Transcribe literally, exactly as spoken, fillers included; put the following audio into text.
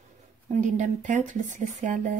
እንዲህ እንደምታዩት ልስልስ ያለ።